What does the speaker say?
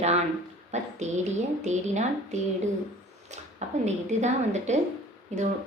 அப்போ தேடிய, தேடினால், தேடு. அப்போ இந்த இதுதான் வந்துட்டு இது.